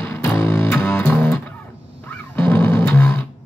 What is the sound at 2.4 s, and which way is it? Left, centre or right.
Music, centre.